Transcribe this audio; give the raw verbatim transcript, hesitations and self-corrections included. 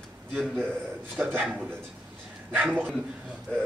ديال دفتر التحملات. نحن مقل.